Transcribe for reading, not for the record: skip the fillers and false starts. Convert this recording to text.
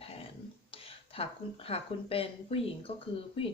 ผน หากคุณเป็นผู้หญิงก็คือผู้หญิง